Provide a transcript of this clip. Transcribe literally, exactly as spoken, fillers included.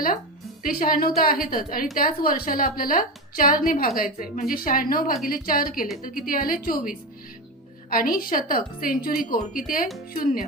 ते शहाण्णव तर आहेतच आणि त्याच वर्षाला आपल्याला चारने भागायचंय, म्हणजे शहाण्णव भागिले चार केले तर किती आले? चोवीस. आणि शतक, सेंचुरी कोड किती आहे? शून्य.